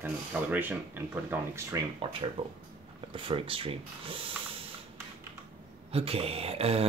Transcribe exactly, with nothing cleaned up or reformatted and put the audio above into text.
And calibration and put it on extreme or turbo. I prefer extreme. Okay. Uh,